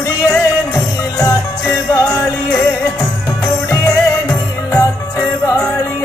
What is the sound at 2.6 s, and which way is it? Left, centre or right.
Music, left.